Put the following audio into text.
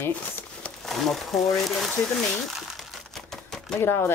Mix. I'm going to pour it into the meat. Look at all that.